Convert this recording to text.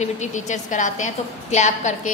Activity teachers कराते हैं तो क्लैप करके।